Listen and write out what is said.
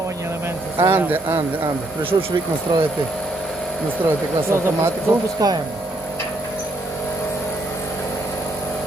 Елементи. Анде, анде, анде. Прийшов чоловік настроїти якраз автоматику. Запускаємо.